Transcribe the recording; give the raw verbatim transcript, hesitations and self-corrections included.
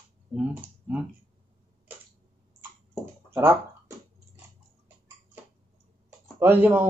Mm. Mm. Sarap. Pero hindi.